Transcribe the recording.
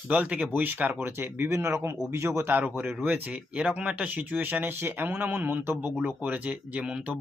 দল থেকে বহিষ্কার করেছে, বিভিন্ন রকম অভিযোগও তার উপরে রয়েছে। এরকম একটা সিচুয়েশানে সে এমন এমন মন্তব্যগুলো করেছে যে মন্তব্য।